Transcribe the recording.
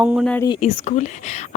অঙ্গনওয়াড়ি স্কুলে।